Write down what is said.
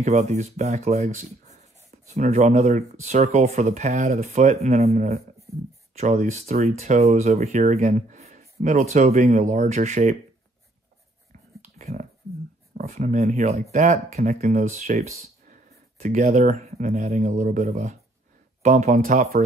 About these back legs. So I'm going to draw another circle for the pad of the foot, and then I'm going to draw these three toes over here again, middle toe being the larger shape. Kind of roughing them in here like that, connecting those shapes together, and then adding a little bit of a bump on top for